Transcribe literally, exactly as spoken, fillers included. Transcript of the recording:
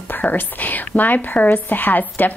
Purse. My purse has definitely